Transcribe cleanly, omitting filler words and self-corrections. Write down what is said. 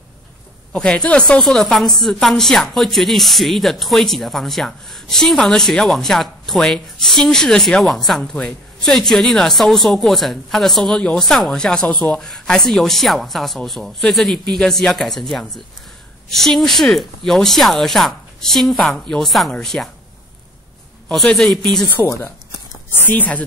OK，这个收缩的方式方向会决定血液的推挤的方向。心房的血要往下推，心室的血要往上推，所以决定了收缩过程，它的收缩由上往下收缩，还是由下往上收缩。所以这里 B 跟 C 要改成这样子：心室由下而上，心房由上而下。哦，所以这里 B 是错的，C 才是。